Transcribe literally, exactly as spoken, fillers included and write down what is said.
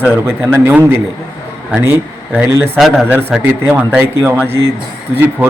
हजार रुपये त्यांना नेऊन दिले आणि राहिलेले साठ हजारसाठी ते म्हणताय की बाबा माझी तुझी फोर.